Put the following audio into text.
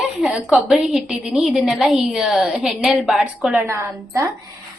ಕೊಬ್ಬರಿ ಇಟ್ಟಿದ್ದೀನಿ. ಇದನ್ನೆಲ್ಲ ಈಗ ಎಣ್ಣೆಲಿ ಬಾಡಿಸ್ಕೊಳ್ಳೋಣ ಅಂತ.